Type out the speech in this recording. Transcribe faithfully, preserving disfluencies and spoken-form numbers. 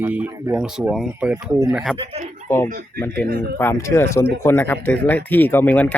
บวงสรวงเปิดภูมินะครับ ก็มันเป็นความเชื่อส่วนบุคคลนะครับ แต่ละที่ก็ไม่เหมือนกัน